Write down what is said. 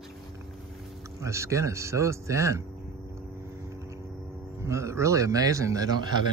My skin is so thin. Really amazing they don't have